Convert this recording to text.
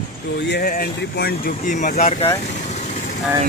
तो ये है एंट्री पॉइंट जो कि मज़ार का है। एंड।